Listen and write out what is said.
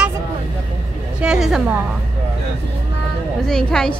现在是什么？不是，你看。